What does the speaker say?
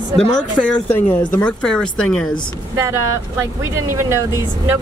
The Mark Fair thing is, the Mark Ferris thing is that like we didn't even know these, nobody.